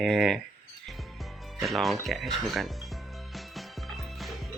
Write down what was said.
จะลองแกะให้ชมกัน